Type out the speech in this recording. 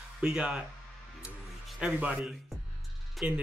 We got everybody in.